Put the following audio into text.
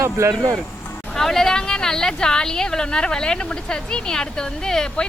பிளர்ரா இருக்கு. அவ்வளோதாங்க, நல்லா ஜாலியாக இவ்வளோ நேரம் விளையாண்டு முடிச்சாச்சு. இனி அடுத்து வந்து போய்.